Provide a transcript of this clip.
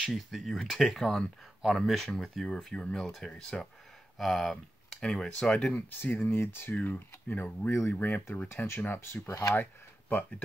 Sheath that you would take on a mission with you, or if you were military. So anyway, so I didn't see the need to, you know, really ramp the retention up super high, but it